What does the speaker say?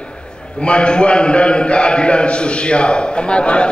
Kemajuan dan keadilan sosial.